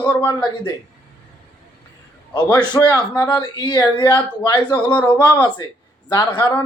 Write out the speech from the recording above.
করবার লাগি দেয়। অবশ্যই আপনার ই এরিয়াত ওয়াইজ হকলর অভাব আছে, যার কারণে।